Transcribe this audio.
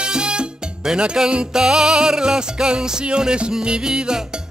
Ven a cantar las canciones, mi vida.